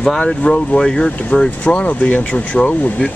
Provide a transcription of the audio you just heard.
Divided roadway here at the very front of the entrance road.